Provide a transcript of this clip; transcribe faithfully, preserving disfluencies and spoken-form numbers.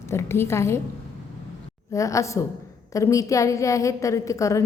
तर ठीक आहे, असो. तर मी इथे आलेले आहे, तर इथे करंजी.